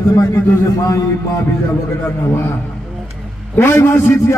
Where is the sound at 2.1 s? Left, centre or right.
Left.